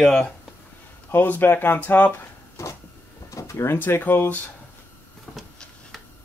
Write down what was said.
Hose back on top, your intake hose.